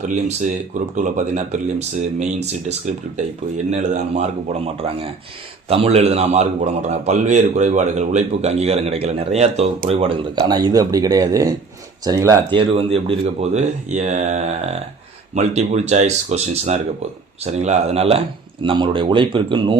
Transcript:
Prelims, group 2வில் பார்த்தீங்கன்னா prelims, mains, descriptive type, என்ன எழுதினாலும் மார்க் போட மாட்டுறாங்க, தமிழ் எழுதினா மார்க் போட மாட்டுறாங்க, பல்வேறு குறைபாடுகள், உழைப்புக்கு அங்கீகாரம் கிடைக்கல, நிறையா குறைபாடுகள் இருக்குது. ஆனால் இது அப்படி கிடையாது, சரிங்களா? தேர்வு வந்து எப்படி இருக்க போகுது? Multiple choice questions தான் இருக்க போகுது, சரிங்களா? அதனால் நம்மளுடைய உழைப்பிற்கு 100.